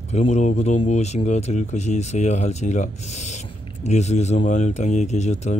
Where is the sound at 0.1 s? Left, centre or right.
Left.